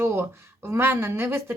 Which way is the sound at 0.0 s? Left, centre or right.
Right.